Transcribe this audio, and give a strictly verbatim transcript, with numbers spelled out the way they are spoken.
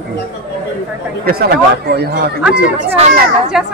कैसा लगा आपको यहाँ आके? अच्छा, अच्छा लगा। जैसा।